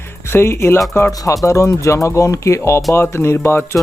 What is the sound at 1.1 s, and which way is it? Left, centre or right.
Speech, left.